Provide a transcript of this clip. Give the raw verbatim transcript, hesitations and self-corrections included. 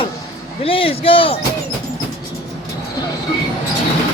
Bilis, go!